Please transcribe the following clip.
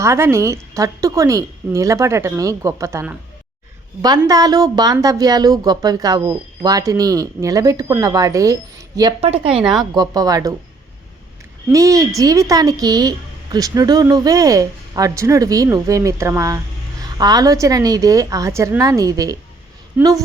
బాధని తట్టుకొని నిలబడటమే గొప్పతనం. బంధాలు బాంధవ్యాలు గొప్పవి కావు, వాటిని నిలబెట్టుకున్నవాడే ఎప్పటికైనా గొప్పవాడు. నీ జీవితానికి కృష్ణుడు నువ్వే, అర్జునుడివి నువ్వే మిత్రమా. ఆలోచన నీదే, ఆచరణ నీదే. నువ్వు.